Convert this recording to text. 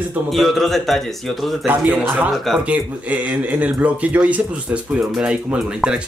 Se tomó Y otros detalles que mostramos También, ajá, acá. Porque en el blog que yo hice, pues ustedes pudieron ver ahí como alguna interacción.